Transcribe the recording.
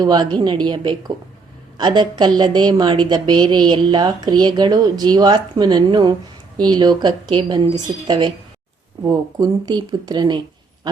ನಡೆಯಬೇಕು. ಅದಕ್ಕಲ್ಲದೆ ಮಾಡಿದ ಬೇರೆ ಎಲ್ಲ ಕ್ರಿಯೆಗಳು ಜೀವಾತ್ಮನನ್ನು ಈ ಲೋಕಕ್ಕೆ ಬಂಧಿಸುತ್ತವೆ. ಓ ಕುಂತಿ ಪುತ್ರನೇ.